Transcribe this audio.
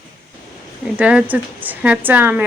এটা হচ্ছে ছেঁচা আমের।